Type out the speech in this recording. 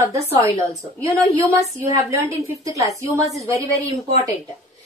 Of the soil also. You know humus, you have learned in 5th class. Humus is very, very important.